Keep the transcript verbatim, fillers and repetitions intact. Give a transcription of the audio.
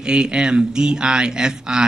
A M D I F I.